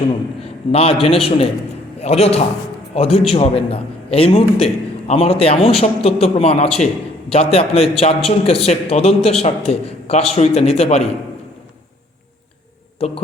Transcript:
শুনুন, না জেনে শুনে অযথা অধৈর্য হবেন না। এই মুহূর্তে আমার হাতে এমন সব তথ্য প্রমাণ আছে যাতে আপনাদের চারজনকে স্রেফ তদন্তের স্বার্থে কাস্টডিতে নিতে পারি।